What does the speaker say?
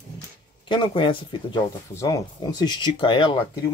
Quem não conhece a fita de alta fusão, quando você estica ela, ela cria